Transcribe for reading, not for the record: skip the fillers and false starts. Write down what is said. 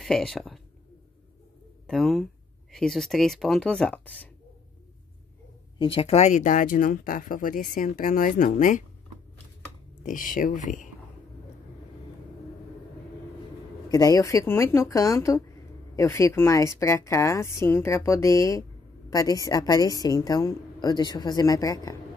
Fecha, ó. Então, fiz os 3 pontos altos. Gente, a claridade não tá favorecendo pra nós não, né? Deixa eu ver. Porque daí eu fico muito no canto, eu fico mais pra cá, assim, pra poder aparecer. Então, deixa eu fazer mais pra cá.